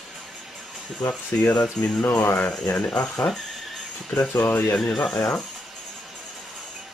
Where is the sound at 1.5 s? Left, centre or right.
Left.